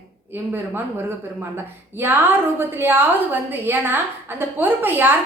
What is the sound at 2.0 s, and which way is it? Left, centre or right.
A woman's voice, right.